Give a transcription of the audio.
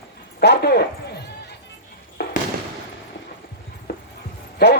Kartu. चलो।